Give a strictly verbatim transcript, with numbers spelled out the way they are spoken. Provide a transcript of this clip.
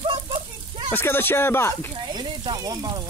Let's get the chair back. We need that one, by the way.